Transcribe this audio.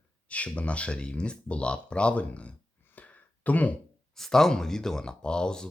щоб наша рівність була правильною. Тому ставимо відео на паузу.